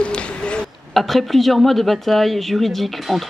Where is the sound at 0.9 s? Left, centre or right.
Centre.